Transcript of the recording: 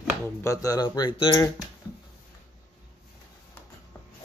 We'll butt that up right there.